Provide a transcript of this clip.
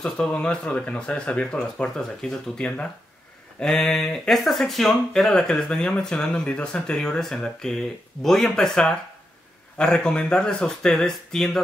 Esto es todo nuestro de que nos hayas abierto las puertas de aquí de tu tienda. Esta sección era la que les venía mencionando en videos anteriores, en la que voy a empezar a recomendarles a ustedes tiendas.